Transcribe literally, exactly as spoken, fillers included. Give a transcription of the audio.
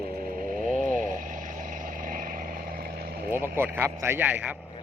โห โอ้โหปรากฏครับสายใหญ่ครับ